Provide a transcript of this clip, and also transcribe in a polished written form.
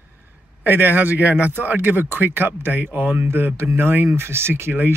Hey there, how's it going? I thought I'd give a quick update on the benign fasciculation.